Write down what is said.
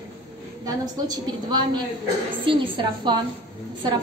В данном случае перед вами синий сарафан.